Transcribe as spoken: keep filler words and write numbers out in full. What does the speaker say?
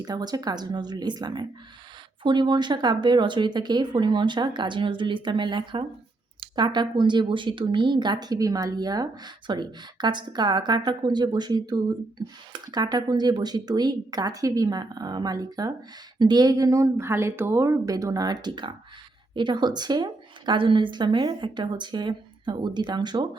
হচ্ছে কাজী নজরুল ইসলামের। ফণিমনসা কাব্যের রচয়িতাকে? ফণিমনসা কাজী নজরুল ইসলামের লেখা। কাটা কুঞ্জে বসি তুমি গাথিবি মালিয়া, সরি, কাটা কুঞ্জে বসি তু কাটা কুঞ্জে বসি তুই গাথিবি মালিকা, দিয়ে গেনুন ভালে তোর বেদনার টিকা। এটা হচ্ছে কাজী নজরুল ইসলামের একটা হচ্ছে উদ্ধৃতাংশ।